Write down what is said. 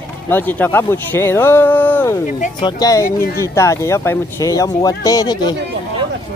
Nó chỉ cho các bộ chế thôi. Số chạy nhìn gì ta chỉ có phải một chế có mua tê thế chị.